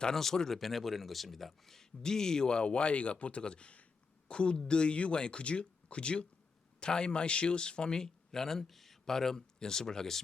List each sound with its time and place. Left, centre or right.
0.0 s a man's voice: centre